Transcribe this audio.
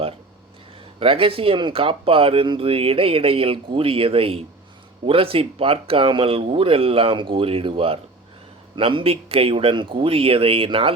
ரகசியம் காப்பார் என்று இடையிடையில் கூறியதை உரசி பார்க்காமல் ஊரெல்லாம் கூறிடுவார். நம்பிக்கையுடன் கூறியதை.